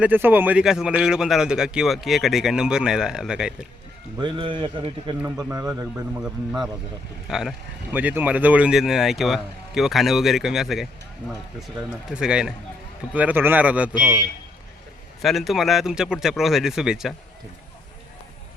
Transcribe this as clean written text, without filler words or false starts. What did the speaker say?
त्याच्या स्वभावामध्ये काय असं मला वेगळं पण जाणवतं का, किंवा की एका ठिकाणी नंबर नाही आला काय तर? बैल एखाद्या ठिकाणी नंबर नाही राहिला की बैल मग नाराज राहतो. हा ना, म्हणजे तुम्हाला जवळ येऊन देत नाही किंवा किंवा खाणं वगैरे कमी असं काय? नाही, तसं काही नाही. तसं काही नाही, फक्त जरा थोडं नाराज जातो. होय. चालेल, तुम्हाला तुमच्या पुढच्या प्रवासासाठी शुभेच्छा.